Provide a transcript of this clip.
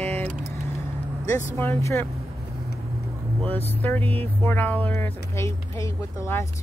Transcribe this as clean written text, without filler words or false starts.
And this one trip was $34. I paid with the last